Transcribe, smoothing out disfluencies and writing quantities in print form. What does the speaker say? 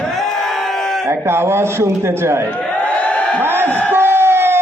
একটা আওয়াজ শুনতে চাই।